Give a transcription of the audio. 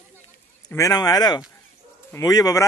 मैं ना आ रहा हूँ, मुझे बबरा।